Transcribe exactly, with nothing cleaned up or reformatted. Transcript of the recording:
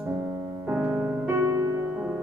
(no speech)